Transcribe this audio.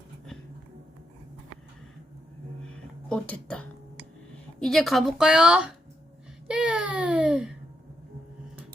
오, 됐다. 이제 가볼까요? 예.